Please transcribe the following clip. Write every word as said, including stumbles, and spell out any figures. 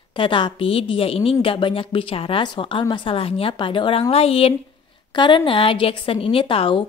Tetapi dia ini nggak banyak bicara soal masalahnya pada orang lain. Karena Jackson ini tahu.